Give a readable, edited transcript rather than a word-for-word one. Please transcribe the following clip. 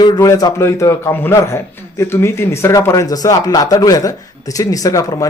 डोळ्याचं आपलं इथं काम होणार आहे, ते तुम्ही ते निसर्गाप्रमाणे जसं आपलं आता डोळ्यात तसे निसर्गाप्रमाणे.